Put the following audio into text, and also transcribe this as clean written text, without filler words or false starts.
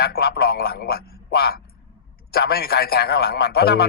รับรองหลังว่า จะไม่มีใครแทงข้างหลังมันเพราะถ้ามัน